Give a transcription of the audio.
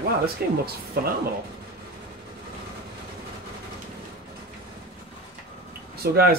Wow, this game looks phenomenal. So guys,